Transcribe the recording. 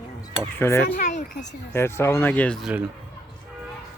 Bak şöyle Sen hayır kaçırırsın. etrafına gezdirelim.